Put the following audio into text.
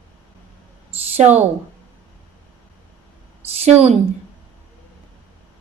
So. Soon.